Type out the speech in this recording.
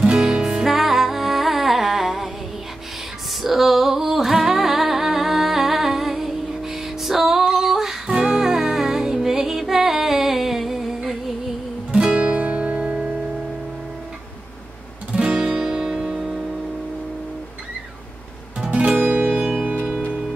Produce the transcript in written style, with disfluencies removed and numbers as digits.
Fly so high, so high, baby.